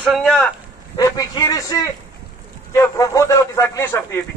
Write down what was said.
Μια επιχείρηση και φοβούνται ότι θα κλείσει αυτή η επιχείρηση.